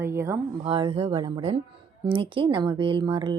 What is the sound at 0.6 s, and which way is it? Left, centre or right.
Speech, right.